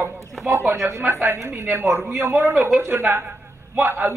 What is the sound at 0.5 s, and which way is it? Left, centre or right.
Speech, right.